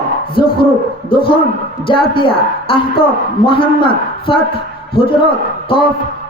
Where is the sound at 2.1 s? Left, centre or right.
Left.